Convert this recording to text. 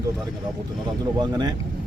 తారీఖు రాబోతున్నారు. అందులో భాగంగానే